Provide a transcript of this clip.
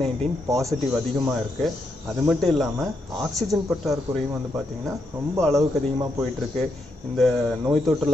Positive அதிகமாக இருக்குது. அது மட்டும் இல்லாமல் ஆக்சிஜன் பற்றாக்குறையும் வந்து பார்த்திங்கன்னா ரொம்ப அளவுக்கு அதிகமாக போயிட்டுருக்கு. இந்த நோய் தொற்றுல.